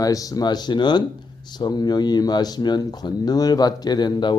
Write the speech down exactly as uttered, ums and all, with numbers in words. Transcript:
말씀하시는 성령이 임하시면 권능을 받게 된다고.